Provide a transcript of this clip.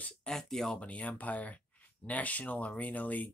At the Albany Empire, National Arena League.